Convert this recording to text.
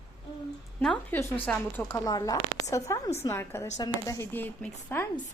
Ne yapıyorsun sen bu tokalarla? Satar mısın arkadaşlar ya da hediye etmek ister misin?